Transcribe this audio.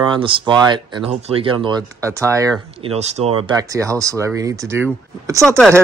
On the spot and hopefully get them to a tire, you know, store or back to your house, whatever you need to do. It's not that heavy.